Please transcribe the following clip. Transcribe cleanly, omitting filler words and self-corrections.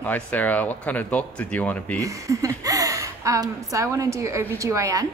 Hi Sarah, what kind of doctor do you want to be? So I want to do OBGYN.